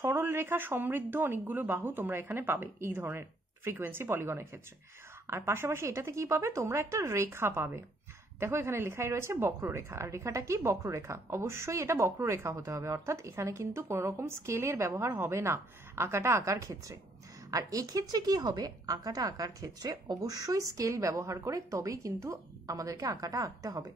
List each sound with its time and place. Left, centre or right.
0.0 s a woman's voice: right